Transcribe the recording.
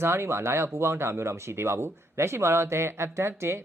စားနည်းမှာလာရောက်ပူးပေါင်းတာမျိုးတော့မရှိသေးပါဘူး။လက်ရှိမှာတော့ The Adaptive